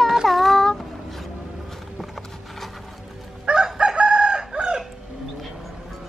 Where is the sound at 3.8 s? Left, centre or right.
Right.